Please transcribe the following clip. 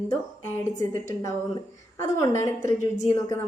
എന്തോ ആഡ് ചെയ്തിട്ടുണ്ടാവുമെന്ന്, അതുകൊണ്ടാണ് ഇത്ര രുചി എന്നൊക്കെ.